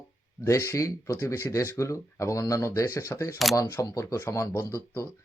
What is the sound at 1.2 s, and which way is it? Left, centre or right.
Speech, left.